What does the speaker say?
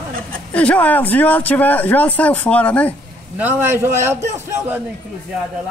E Joel saiu fora, né? Não, é Joel desceu lá na encruzilhada lá.